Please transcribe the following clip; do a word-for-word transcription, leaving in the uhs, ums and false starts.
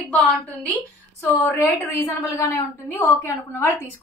బాగుంటుంది. So rate reasonable గానే ఉంటుంది. ఓకే అనుకున్న వాళ్ళు తీసుకో.